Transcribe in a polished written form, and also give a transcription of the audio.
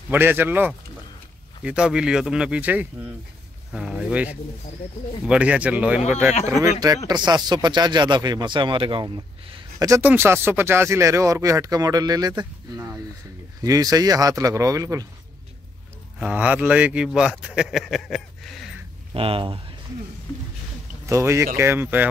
बढ़िया चल लो। ये तो अभी लियो तुमने पीछे ही। हाँ भाई बढ़िया चल रहा इनको ट्रैक्टर भी। ट्रैक्टर 750 ज़्यादा फेमस है हमारे गांव में। अच्छा तुम 750 ही ले रहे हो, और कोई हटका मॉडल ले लेते? ना, ये सही है। यही सही है, हाथ लग रहा हो बिल्कुल। हाँ हाथ लगे की बात है। हाँ तो भाई ये कैंप है।